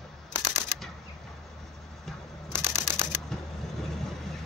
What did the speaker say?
(no speech)